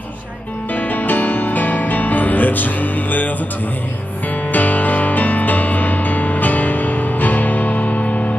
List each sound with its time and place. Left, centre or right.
0.7 s music: left
4.5 s music: left